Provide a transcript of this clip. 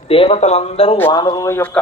దేవతలందరూ వానరుల యొక్క